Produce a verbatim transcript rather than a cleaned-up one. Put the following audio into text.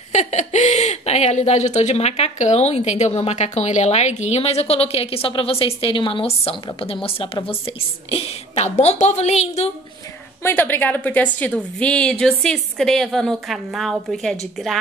Na realidade, eu tô de macacão, entendeu? Meu macacão, ele é larguinho, mas eu coloquei aqui só pra vocês terem uma noção, pra poder mostrar pra vocês. Tá bom, povo lindo? Muito obrigada por ter assistido o vídeo. Se inscreva no canal, porque é de graça.